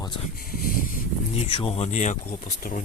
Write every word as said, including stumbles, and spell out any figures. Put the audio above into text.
От. Нічого, ніякого постороннього.